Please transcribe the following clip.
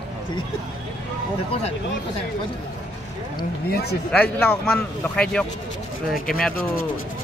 ৰাইজবিলাক অকণমান দেখাই দিয়ক কেমেৰাটো।